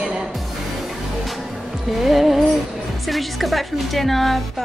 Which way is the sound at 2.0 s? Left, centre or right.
Centre.